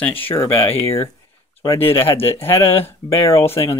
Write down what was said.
Sure about here. So what I did, I had a barrel thing on